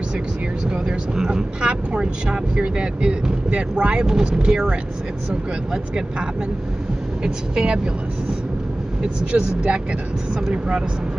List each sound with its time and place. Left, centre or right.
0.7 s speech: centre
7.2 s speech: centre
9.0 s speech: right